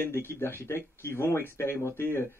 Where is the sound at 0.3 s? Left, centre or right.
Left.